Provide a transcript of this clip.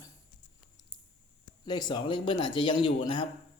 เลข2เลขเบิ้ลอาจจะยังอยู่นะครับ